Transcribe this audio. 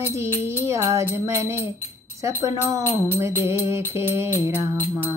जी, आज मैंने सपनों में देखे रामा।